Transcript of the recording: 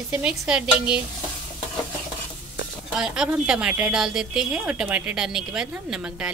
इसे मिक्स कर देंगे। और अब हम टमाटर डाल देते हैं और टमाटर डालने के बाद हम नमक डालेंगे।